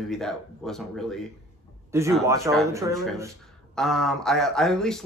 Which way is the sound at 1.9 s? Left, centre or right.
Centre.